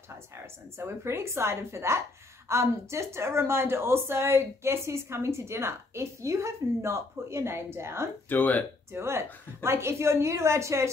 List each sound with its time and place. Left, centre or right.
0.7 s speech: right
8.3 s speech: centre
8.9 s speech: right